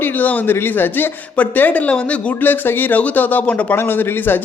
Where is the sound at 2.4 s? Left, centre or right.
Left.